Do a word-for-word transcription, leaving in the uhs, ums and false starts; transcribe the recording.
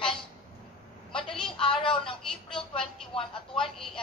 And madaling araw ng April twenty-one at one A M.